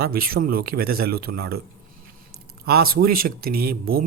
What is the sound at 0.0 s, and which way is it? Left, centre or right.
Speech, right.